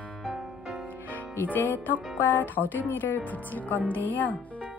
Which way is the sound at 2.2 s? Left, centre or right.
Left.